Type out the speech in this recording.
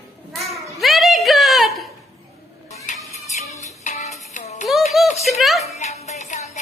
Very good. Move, move, Simra.